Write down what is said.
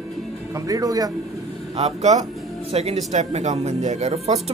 Complete हो गया आपका, सेकंड स्टेप में काम बन जाएगा। और फर्स्ट।